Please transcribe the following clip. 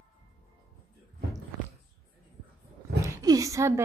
Isabel.